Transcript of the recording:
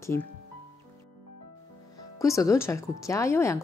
Questo dolce al cucchiaio è ancora